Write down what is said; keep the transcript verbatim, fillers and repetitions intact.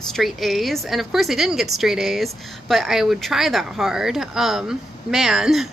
straight A's, and of course I didn't get straight A's, but I would try that hard. Um, man.